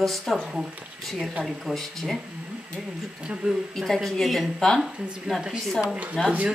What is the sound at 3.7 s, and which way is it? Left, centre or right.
Speech, centre.